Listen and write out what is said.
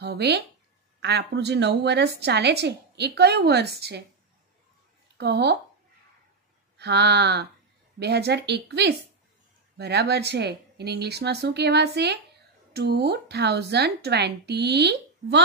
હવે આ આપણું જે નવું વર્ષ ચાલે છે એ કયું વર્ષ છે, કહો? હા, 2021, બરાબર છે. એને ઇંગ્લિશમાં શું કહેવાશે? 2021.